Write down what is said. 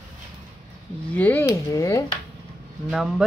ये है नंबर।